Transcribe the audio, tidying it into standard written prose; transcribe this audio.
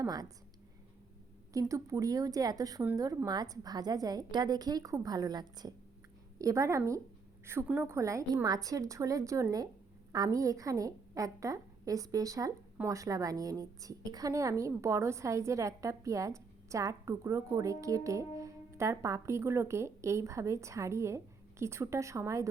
মাছ। কিন্তু পুড়িয়েও যে এত সুন্দর মাছ ভাজা যায়, এটা দেখেই খুব ভালো লাগছে। এবার আমি শুকনো খোলায় এই মাছের ঝোলের জন্যে আমি এখানে একটা স্পেশাল মশলা বানিয়ে নিচ্ছি। এখানে আমি বড় সাইজের একটা পেঁয়াজ 4 টুকরো করে কেটে তার পাপড়িগুলোকে এইভাবে ছাড়িয়ে কিছুটা সময়।